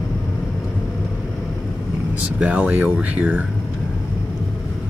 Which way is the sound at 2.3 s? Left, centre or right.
Right.